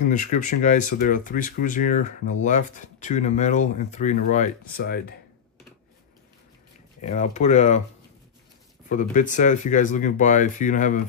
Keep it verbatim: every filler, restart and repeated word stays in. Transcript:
In the description, guys. So there are three screws here on the left, two in the middle, and three in the right side. And I'll put a for the bit set if you guys looking to buy, if you don't have a